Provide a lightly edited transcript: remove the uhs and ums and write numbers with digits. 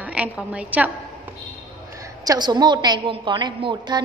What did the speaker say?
Em có mấy chậu. Chậu số 1 này gồm có này một thân.